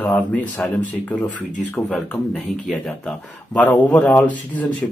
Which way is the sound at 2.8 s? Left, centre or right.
Centre.